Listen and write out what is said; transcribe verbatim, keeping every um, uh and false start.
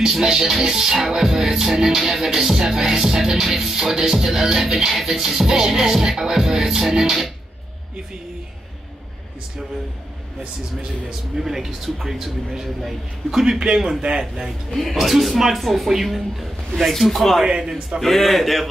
Is measureless, however, it's an endeavor to sever his seven myths, for there's still eleven heavens. His vision has however, it's an endeavor. If he his cleverness is measureless, maybe like he's too great to be measured. Like you could be playing on that. Like it's too smart for for you, like to too far. comprehend and stuff. Yeah. Like that.